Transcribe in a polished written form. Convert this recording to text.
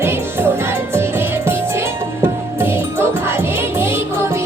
সোনার চিড়ের পিছে, নেই কো খালে নেই কো।